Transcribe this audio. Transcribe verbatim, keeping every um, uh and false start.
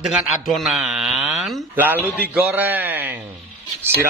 Dengan adonan, lalu digoreng. Siram.